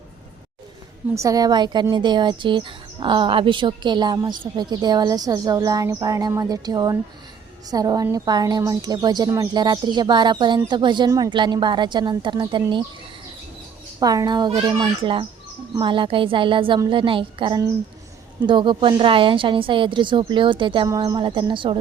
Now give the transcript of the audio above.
मग सगळ्या बायकांनी देवाची अभिषेक केला, मस्तपैकी देवाला सजवलं आणि पाळण्यामध्ये ठेवून सर्वांनी पाळणे म्हटले, भजन म्हटले. रात्रीच्या 12पर्यंत भजन म्हटलं आणि 12च्या नंतरनं त्यांनी पाळणा वगैरे म्हटला. मला काही जायला जमलं नाही, कारण दोघं पण रायांश आणि सह्याद्री झोपले होते, त्यामुळे मला त्यांना सोडून.